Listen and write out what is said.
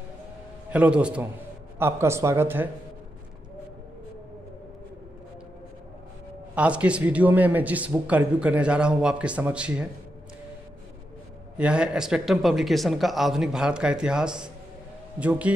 Hello दोस्तों, आपका स्वागत है। आज के इस वीडियो में मैं जिस बुक का रिव्यू करने जा रहा हूं वो आपके समक्ष ही है। यह है स्पेक्ट्रम पब्लिकेशन का आधुनिक भारत का इतिहास, जो कि